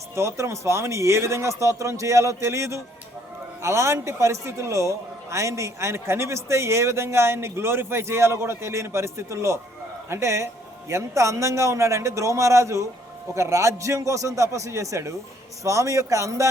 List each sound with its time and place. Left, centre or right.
0.2 s a man's voice: right